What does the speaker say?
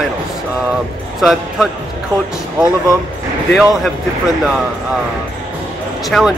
Finals. So I've coached all of them. They all have different challenges.